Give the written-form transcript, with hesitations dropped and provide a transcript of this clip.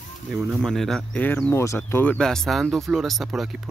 De una manera hermosa. Todo, vea, está dando flor hasta por aquí.